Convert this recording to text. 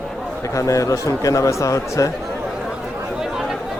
এখানে রসুন কেনা বেচা হচ্ছে।